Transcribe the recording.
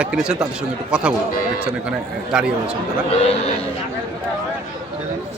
কিনেছেন তাদের সঙ্গে একটু কথা বলবো। দেখছেন এখানে দাঁড়িয়ে রয়েছেন তারা।